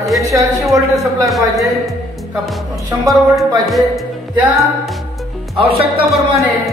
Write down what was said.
180 volt supply पाहिजे का 100 volt पाहिजे, त्या आवश्यकताप्रमाणे.